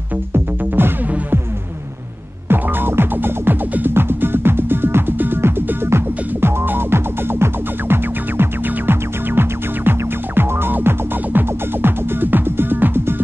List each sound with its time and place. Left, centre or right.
0.3 s music: right
2.4 s music: right